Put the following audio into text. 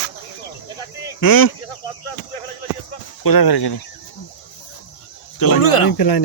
হুম, কোথায় ফেলেছিলি? চলো। আমি ফেলাই।